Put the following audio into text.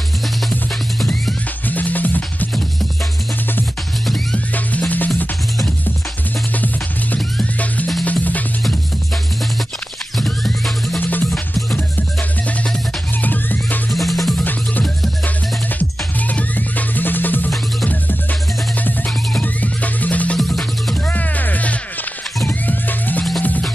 Fresh.